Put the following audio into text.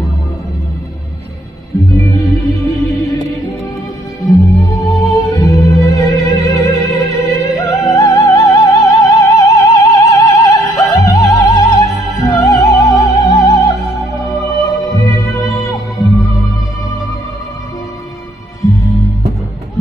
(no speech)